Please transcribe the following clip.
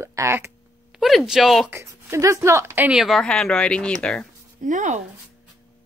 Act. What a joke. And that's not any of our handwriting either. No.